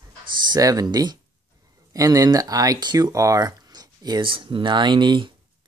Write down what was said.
70. And then the IQR is 90.